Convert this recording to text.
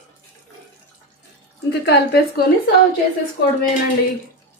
ఇంకా కలిపేసుకొని సర్వ్ చేసేసుకోవడమేనండి.